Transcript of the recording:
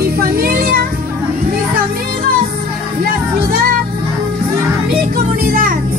Mi familia, mis amigos, la ciudad y mi comunidad.